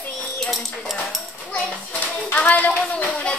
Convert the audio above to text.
Free, ano sila. Akala ko nung una.